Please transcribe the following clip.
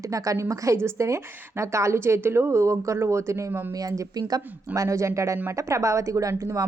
నాకు ఆ నిమ్మకాయ చూస్తేనే నా కాళ్ళు చేతులు వంకర్లు పోతున్నాయి మమ్మీ అని చెప్పి ఇంకా మనోజ్ అంటాడనమాట. ప్రభావతి కూడా అంటుంది.